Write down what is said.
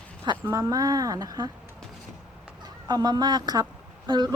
ผัดมาม่านะคะ เอามาม่าครับ